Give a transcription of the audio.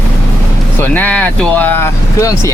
ส่วนหน้าตัวเครื่องเสียง